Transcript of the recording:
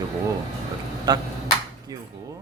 이렇게 딱 끼우고.